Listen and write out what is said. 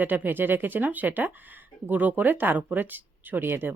যেটা ভেজে রেখেছিলাম সেটা গুঁড়ো করে তার উপরে ছড়িয়ে দেব।